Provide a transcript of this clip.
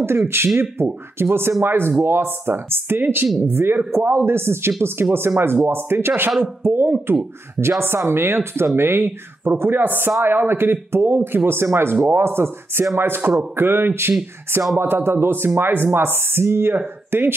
O tipo que você mais gosta. Tente ver qual desses tipos que você mais gosta. Tente achar o ponto de assamento também. Procure assar ela naquele ponto que você mais gosta, se é mais crocante, se é uma batata doce mais macia. Tente